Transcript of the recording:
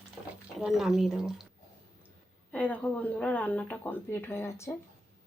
এবার নামিয়ে দেবো। এই দেখো বন্ধুরা, রান্নাটা কমপ্লিট হয়ে গেছে।